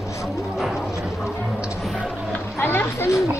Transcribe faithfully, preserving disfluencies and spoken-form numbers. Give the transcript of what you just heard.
Alam.